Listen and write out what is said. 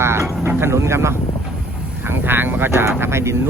ถนนครับเนาะ ทางมันก็จะทำให้ดิน